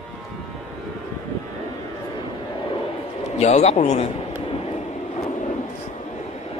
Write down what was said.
Dở góc luôn nè.